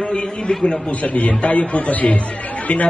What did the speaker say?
Yung ibig ko lang po sabihin, tayo po kasi,